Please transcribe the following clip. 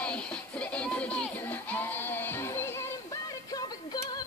To the N, to the G, to the A. See anybody can be good.